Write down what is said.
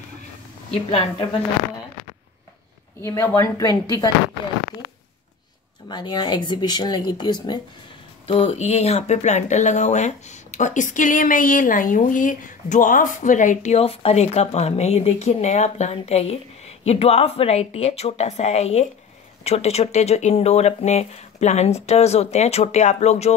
ये प्लांटर बना हुआ है, ये मैं 120 का लेके आई थी, हमारे यहाँ एग्जीबिशन लगी थी उसमें। तो ये यहाँ पे प्लांटर लगा हुआ है और इसके लिए मैं ये लाई हूँ, ये dwarf variety of areca palm है। ये देखिए नया प्लांट है, ये ड्वार्फ वैरायटी है, छोटा सा है ये। छोटे छोटे जो इंडोर अपने प्लांटर्स होते हैं छोटे, आप लोग जो।